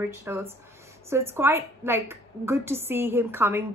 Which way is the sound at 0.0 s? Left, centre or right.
Centre.